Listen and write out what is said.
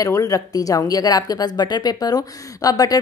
Role रखती जाऊंगी। अगर आपके पास बटर पेपर हो तो आप बटर